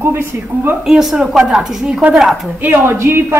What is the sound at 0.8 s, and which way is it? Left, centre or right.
A woman's voice, centre.